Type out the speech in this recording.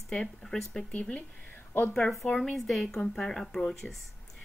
Step, respectively, outperforming the compared approaches.